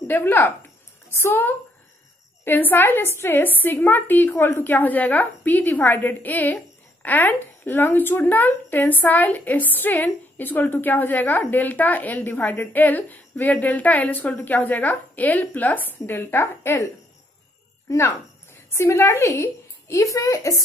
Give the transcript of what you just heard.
Developed. So tensile stress sigma T equal to क्या हो जाएगा? P divided A, and longitudinal tensile strain equal to क्या हो जाएगा? Delta L divided L, where delta L equal to क्या हो जाएगा? L plus delta L. Now similarly, if a